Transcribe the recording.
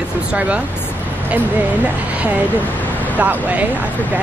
Get some Starbucks and then head that way. I forget.